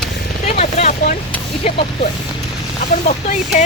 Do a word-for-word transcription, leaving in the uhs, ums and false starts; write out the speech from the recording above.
ते मात्र आपण इथे बघतोय. आपण बघतोय इथे.